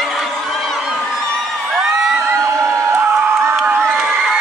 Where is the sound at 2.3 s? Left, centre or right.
Right.